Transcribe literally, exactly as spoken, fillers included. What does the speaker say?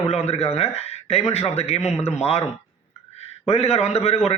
உள்ளே வந்திருக்காங்க. Dimension of the கேமும் வந்து மாறும். வைல்டு கார்டு வந்த பிறகு ஒரு.